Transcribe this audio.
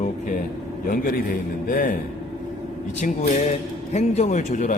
이렇게 연결이 되어 있는데 이 친구의 행정을 조절하는.